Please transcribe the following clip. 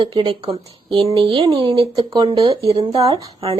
கிடைக்கும். என்னையே நீ நினைத்து கொண்டு இருந்தால்.